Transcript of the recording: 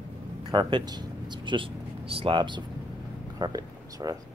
Carpet. It's just slabs of carpet sort of.